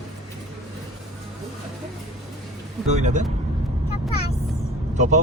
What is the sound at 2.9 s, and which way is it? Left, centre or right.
Speech, right.